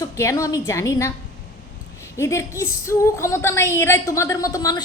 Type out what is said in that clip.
কেন আমি জানি না। এদের কিছু ক্ষমতা নাই, এরাই তোমাদের মতো মানুষ।